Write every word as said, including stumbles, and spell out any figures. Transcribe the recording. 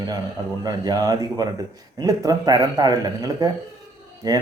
ആണ്. അതുകൊണ്ടാണ് ജാതിക്ക് പറഞ്ഞിട്ട് നിങ്ങൾ ഇത്ര തരം താഴല്ല നിങ്ങളൊക്കെ.